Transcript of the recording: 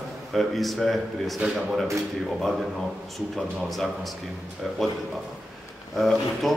i sve prije svega mora biti obavljeno sukladno zakonskim odredbama. U tom